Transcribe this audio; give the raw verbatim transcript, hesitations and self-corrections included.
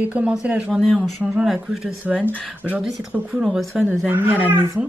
J'ai commencé la journée en changeant la couche de Sohan. Aujourd'hui c'est trop cool, on reçoit nos amis à la maison.